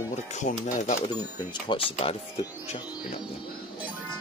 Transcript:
What a con there. That would have been quite so bad if the jack had been up there.